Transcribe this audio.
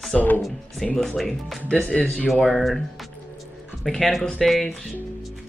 So seamlessly. This is your mechanical stage.